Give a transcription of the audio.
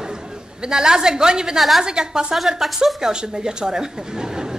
Wynalazek goni wynalazek jak pasażer taksówkę o 7 wieczorem.